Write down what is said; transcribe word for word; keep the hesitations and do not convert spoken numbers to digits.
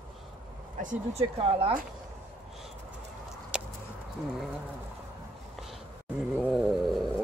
A se duce ca ăla.